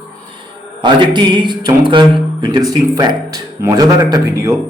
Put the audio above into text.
আজ একটি চমৎকার ইন্টারেস্টিং ফ্যাক্ট, মজাদার একটা ভিডিও।